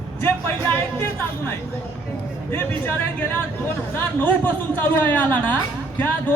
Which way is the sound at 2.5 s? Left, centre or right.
Left.